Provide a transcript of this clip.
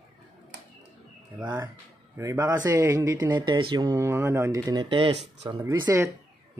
Diba? Yung iba kasi hindi tinetest yung ano, hindi tinetest. So nag-reset.